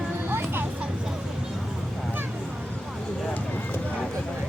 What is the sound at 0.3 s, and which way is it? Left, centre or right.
Music, right.